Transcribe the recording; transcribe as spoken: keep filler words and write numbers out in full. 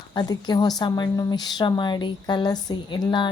ಅದಕ್ಕೆ ಹೊಸ ಮಣ್ಣು ಮಿಶ್ರ ಮಾಡಿ ಕಲಸಿ ಎಲ್ಲ.